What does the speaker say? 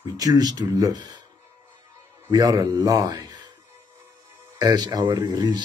We choose to live. We are alive, as our